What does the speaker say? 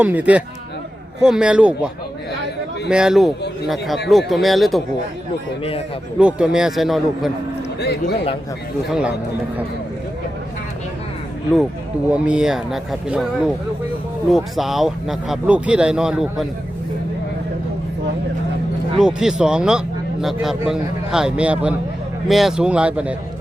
มนี่เต้ โคมแม่ลูกบ่ แม่ลูกนะครับ ลูกตัวแม่หรือตัวผู้ ลูกตัวแม่ครับผม ลูกตัวแม่ใส่นอลูกเพิ่น อยู่ข้างหลังครับ อยู่ข้างหลังนะครับ ลูกตัวเมียนะครับพี่น้อง ลูกสาวนะครับ ลูกที่ใดนอนลูกเพิ่น ลูกที่สองเนาะนะครับเบิ่งถ่ายแม่เพิ่นแม่สูงหลายปานใด